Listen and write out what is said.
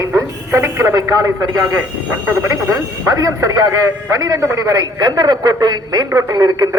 சனிக்கிழமை காலை சரியாக 9 மணி முதல் மதியம் சரியாக 12 மணி வரை கந்தர்வக்கோட்டை மெயின் ரோட்டில் இருக்கின்ற.